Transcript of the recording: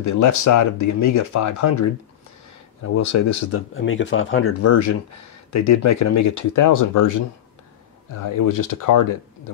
The left side of the Amiga 500. And I will say this is the Amiga 500 version. They did make an Amiga 2000 version. It was just a card that